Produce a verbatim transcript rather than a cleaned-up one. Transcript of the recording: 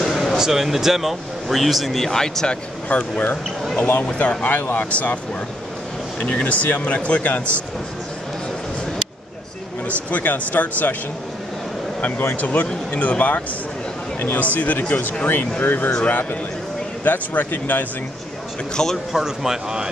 So in the demo, we're using the EyeTech hardware along with our EyeLock software. And you're gonna see I'm gonna click on, I'm gonna click on Start Session. I'm going to look into the box and you'll see that it goes green very, very rapidly. That's recognizing the colored part of my eye.